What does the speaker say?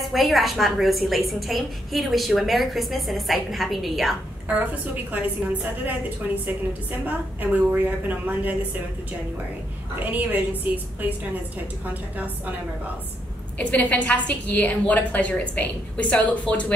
We're your Ashmartin Realty leasing team, here to wish you a Merry Christmas and a safe and Happy New Year. Our office will be closing on Saturday the 22nd of December and we will reopen on Monday the 7th of January. For any emergencies, please don't hesitate to contact us on our mobiles. It's been a fantastic year and what a pleasure it's been. We so look forward to